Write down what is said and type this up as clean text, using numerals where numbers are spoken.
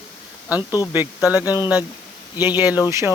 Ang tubig talagang nag-yellow siya.